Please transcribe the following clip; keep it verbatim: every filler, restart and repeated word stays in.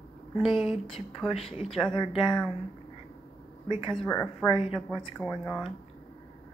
Need to push each other down because we're afraid of what's going on.